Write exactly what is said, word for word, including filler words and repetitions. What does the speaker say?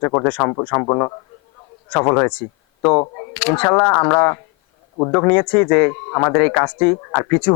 করতে সম্পূর্ণ সফল হয়েছি। তো ইনশাল্লাহ আমরা উদ্যোগ নিয়েছি যে আমাদের এই কাজটি আর পিছু।